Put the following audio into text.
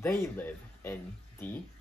They live in the